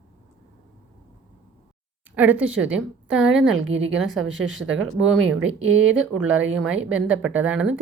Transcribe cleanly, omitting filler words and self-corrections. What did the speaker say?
അടുത്ത ചോദ്യം, താഴെ നൽകിയിരിക്കുന്ന സവിശേഷതകൾ ഭൂമിയുടെ ഏത് ഉള്ളറയുമായി ബന്ധപ്പെട്ടതാണെന്ന്